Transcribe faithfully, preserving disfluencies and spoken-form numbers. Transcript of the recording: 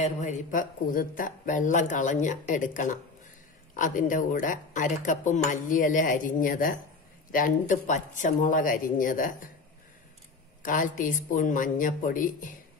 പരിപ്പ് കുതിർത്ത വെള്ളം കളഞ്ഞ് എടുക്കണം. അതിന്റെ കൂടെ അരക്കപ്പ് മല്ലിയില അരിഞ്ഞത്, രണ്ട് പച്ചമുളക് അരിഞ്ഞത്, കാൽ ടീസ്പൂൺ മഞ്ഞൾപ്പൊടി.